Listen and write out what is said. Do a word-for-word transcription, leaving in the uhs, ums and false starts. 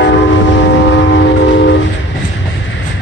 (no speech)